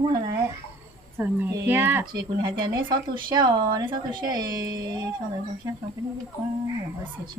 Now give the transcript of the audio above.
Rồi nhẹ kia. Chị cũng hai tiền đấy sáu tu xe, đấy sáu tu xe, xong rồi xong xe xong cái này không nó sẽ.